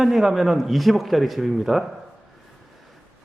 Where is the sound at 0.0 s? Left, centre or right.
Centre.